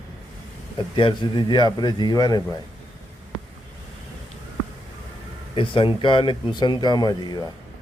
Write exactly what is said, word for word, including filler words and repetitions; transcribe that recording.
અત્યાર સુધી જે આપણે જીવા ને ભાઈ, એ શંકા અને કુશંકામાં જીવા.